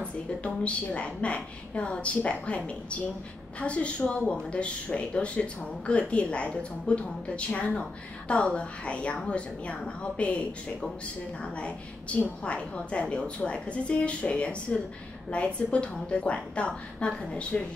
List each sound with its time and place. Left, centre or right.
0.0 s speech: left
11.4 s speech: centre